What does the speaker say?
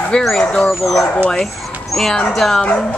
Very adorable little boy. And